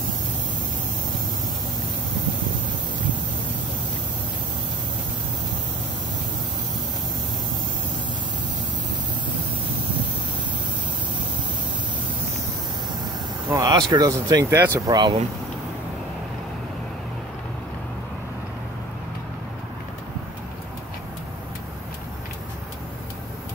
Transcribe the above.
Well, Oscar doesn't think that's a problem.